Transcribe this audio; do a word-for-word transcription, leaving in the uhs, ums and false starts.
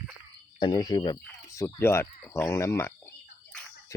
อันนี้คือแบบสุดยอดของน้ำหมัก